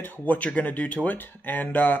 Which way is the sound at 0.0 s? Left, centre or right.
Left.